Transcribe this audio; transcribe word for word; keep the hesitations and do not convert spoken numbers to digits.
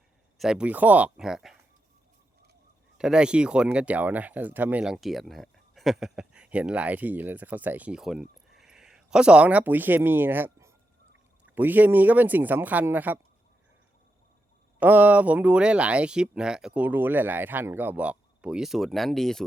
ใส่ปุ๋ยคอกฮะ ถ้าได้ขี้คนก็แจ๋วนะถ้าถ้าไม่รังเกียจนะฮะ เห็นหลายที่แล้วเขาใส่ขี้คน ข้อสองนะครับ ปุ๋ยเคมีนะครับ ปุ๋ยเคมีก็เป็นสิ่งสำคัญนะครับ เออผมดูได้หลายคลิปนะฮะกูรูหลายๆท่านก็บอกปุ๋ยสูตรนั้นดีสูตร